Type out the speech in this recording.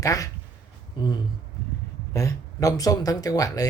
กะ นะด้อมส้มทั้งจังหวัดเลย